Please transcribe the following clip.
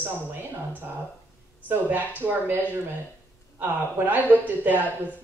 Some laying on top. So back to our measurement. When I looked at that with